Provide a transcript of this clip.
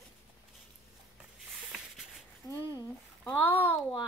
Oh.